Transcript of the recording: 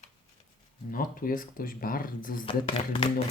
No, tu jest ktoś bardzo zdeterminowany.